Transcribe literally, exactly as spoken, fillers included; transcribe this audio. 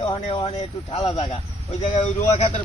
ওখানে ওখানে একটু ঠালা জায়গা, ওই জায়গায় ওই রোয়া খাতের।